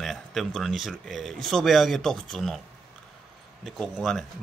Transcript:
ね、天ぷら2種類、磯辺揚げと普通の。で、ここがね、